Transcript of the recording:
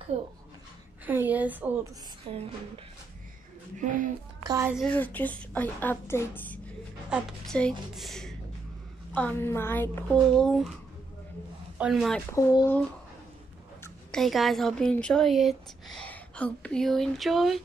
Cool. Here's all the sand. Guys, this is just an update on my pool. On my pool. Okay, guys, hope you enjoy it. Hope you enjoy.